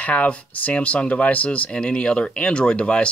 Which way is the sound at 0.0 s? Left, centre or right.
Left.